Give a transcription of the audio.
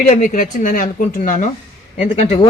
Video మీకు నచ్చిందని అనుకుంటున్నాను. ఎందుకంటే.